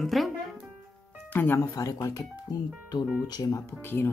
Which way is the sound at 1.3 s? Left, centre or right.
Left.